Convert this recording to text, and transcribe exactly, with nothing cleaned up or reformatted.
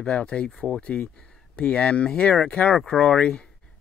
About eight forty p m here at Carrowcrory.